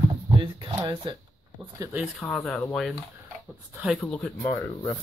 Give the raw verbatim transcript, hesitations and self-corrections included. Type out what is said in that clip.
These cars that let's get these cars out of the way and let's take a look at my.